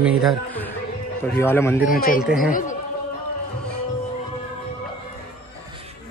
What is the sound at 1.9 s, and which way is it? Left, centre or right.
Speech, left.